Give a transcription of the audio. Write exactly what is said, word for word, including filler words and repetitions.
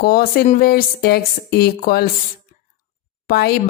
Cos inverse x equals pi.